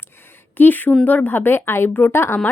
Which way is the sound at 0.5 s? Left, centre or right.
Left.